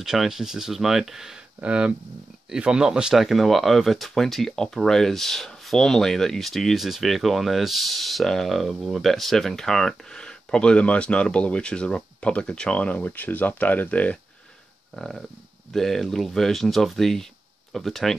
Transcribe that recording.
Changed since this was made. If I'm not mistaken, there were over 20 operators formerly that used to use this vehicle, and there's about 7 current. Probably the most notable of which is the Republic of China, which has updated their little versions of the tank.